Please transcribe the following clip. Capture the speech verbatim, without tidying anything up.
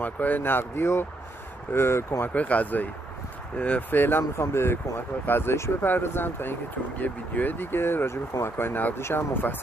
های نقدی و کمک های غذایی. فعلا می‌خوام به کمک های غذاییش بپردازم تا اینکه تو یه ویدیو دیگه راجع به کمک های نقدیش هم مفصل.